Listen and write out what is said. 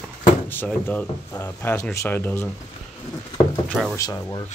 The side does, passenger side doesn't. Driver's side works.